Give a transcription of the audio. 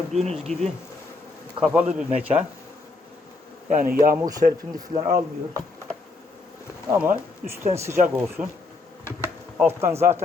Gördüğünüz gibi kapalı bir mekan. Yani yağmur serpinti falan almıyor. Ama üstten sıcak olsun. Alttan zaten.